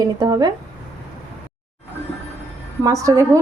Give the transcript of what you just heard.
নিতে হবে। মাছটা দেখুন।